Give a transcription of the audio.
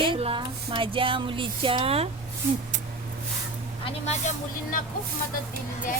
माझ्या मुलीच्या आणि माझ्या मुलींना खूप मदत दिलेली आहे.